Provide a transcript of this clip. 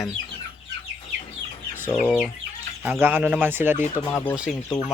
So hanggang ano naman sila dito mga bossing, 2